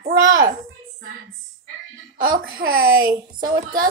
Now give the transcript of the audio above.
Bruh. Okay, so it does.